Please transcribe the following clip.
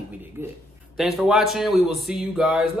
We did good. Thanks for watching. We will see you guys